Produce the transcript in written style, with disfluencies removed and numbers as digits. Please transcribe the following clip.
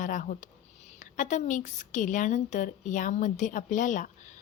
आहोत. आता मिक्स केल्यानंतर यामध्ये आपल्याला